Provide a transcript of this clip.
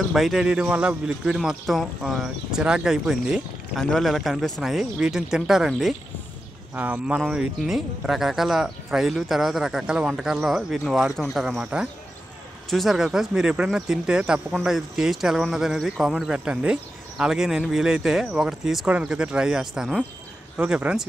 బయట వేయడం వల్ల లిక్విడ్ మొత్తం చిరాగ్గా అయిపోయింది, అందువల్ల ఇలా కనిపిస్తున్నాయి. వీటిని తింటారండి. మనం వీటిని రకరకాల ఫ్రైలు, తర్వాత రకరకాల వంటకాల్లో వీటిని వాడుతూ ఉంటారన్నమాట. చూసారు కదా ఫ్రెండ్స్, మీరు ఎప్పుడైనా తింటే తప్పకుండా ఇది టేస్ట్ ఎలా ఉన్నది అనేది కామెంట్ పెట్టండి. అలాగే నేను వీలైతే ఒకటి తీసుకోవడానికి అయితే ట్రై చేస్తాను. Okay friends.